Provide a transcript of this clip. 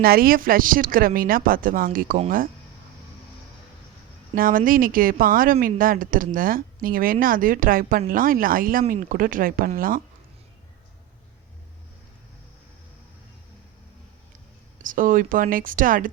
நிறைய ஃப்ளஷ் இருக்கிற மீனாக பார்த்து வாங்கிக்கோங்க. நான் வந்து இன்றைக்கி பாறை மீன் தான் எடுத்திருந்தேன். நீங்கள் வேணால் அதையும் ட்ரை பண்ணலாம், இல்லை ஐலா மீன் கூட ட்ரை பண்ணலாம். ஸோ இப்போ நெக்ஸ்ட்டு.